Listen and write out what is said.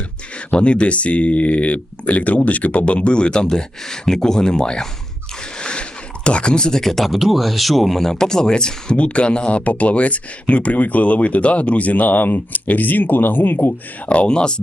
Вони десь і електроудочки побомбили там, де нікого немає. Так, ну це таке. Так, друге, що в мене? Поплавець. Вудка на поплавець. Ми привикли ловити, да, друзі, на резинку, на гумку. А у нас